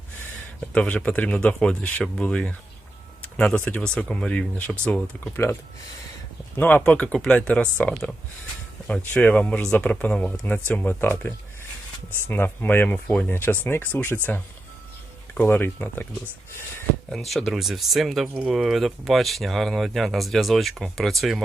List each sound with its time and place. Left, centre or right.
0.7 s speech: centre
6.6 s speech: left
9.1 s speech: centre
12.3 s speech: left
15.4 s speech: left
17.1 s speech: centre